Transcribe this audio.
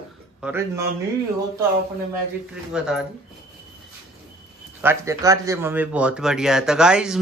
अरे नानी, हो तो आपने मैजिक ट्रिक बता दी। काट दे, काट दे मम्मी, बहुत बढ़िया है। तो गाइस।